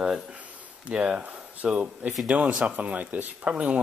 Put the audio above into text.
But yeah, so if you're doing something like this, you probably